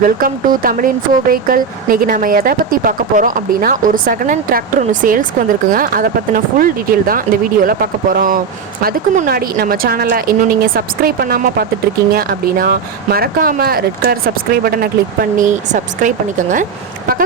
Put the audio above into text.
Welcome to Tamil Info Vehicle. இன்றைக்கி நம்ம எதை பற்றி பார்க்க போகிறோம் அப்படின்னா, ஒரு second hand tractor ஒன்று சேல்ஸ்க்கு வந்திருக்குங்க. அதை பற்றின ஃபுல் டீட்டெயில் தான் இந்த வீடியோவில் பார்க்க போகிறோம். அதுக்கு முன்னாடி நம்ம சேனலை இன்னும் நீங்கள் சப்ஸ்கிரைப் பண்ணாமல் பார்த்துட்ருக்கீங்க அப்படின்னா, மறக்காமல் red colour subscribe பட்டனை கிளிக் பண்ணி சப்ஸ்கிரைப் பண்ணிக்கோங்க.